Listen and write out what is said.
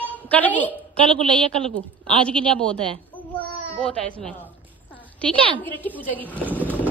कल को लइए, कल को, आज के लिए बहुत है, बहुत है इसमें। ठीक है। पूजा की।